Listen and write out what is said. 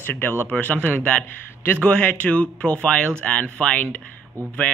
Developer, something like that. Just go ahead to profiles and find where.